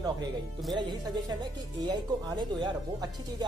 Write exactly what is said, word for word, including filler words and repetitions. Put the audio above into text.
नौकरी गई। तो मेरा यही सजेशन है कि ए आई को आने दो यार, वो अच्छी चीज है।